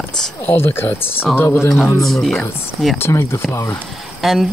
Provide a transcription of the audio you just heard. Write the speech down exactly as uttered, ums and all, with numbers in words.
All the cuts. So double All the the amount number of cuts, yeah, yeah. cuts to make the flower. And.